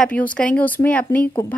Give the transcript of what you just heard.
आप यूज़ करेंगे उसमें अपनी